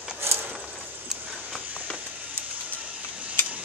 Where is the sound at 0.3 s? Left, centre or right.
Right.